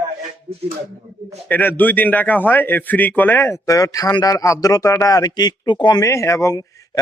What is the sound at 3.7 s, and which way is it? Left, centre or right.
Speech, left.